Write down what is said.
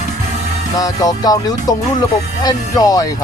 หน้าจอ 9 นิ้วตรงรุ่นระบบ Android ครับ